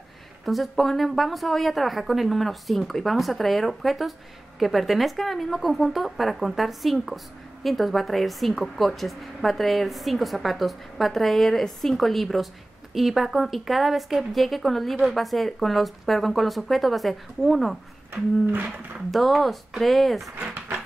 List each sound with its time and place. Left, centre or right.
0.5 s speech: centre
18.1 s a sound: right
19.0 s speech: centre
20.3 s speech: right